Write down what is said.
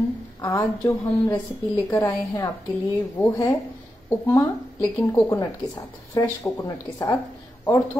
आज जो हम रेसिपी लेकर आए हैं आपके लिए वो है उपमा, लेकिन कोकोनट के साथ, फ्रेश कोकोनट के साथ। और।